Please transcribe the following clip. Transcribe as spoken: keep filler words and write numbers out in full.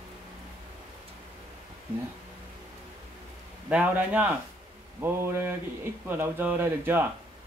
Down đây nhá. Vô đây cái Explorer đây, được chưa?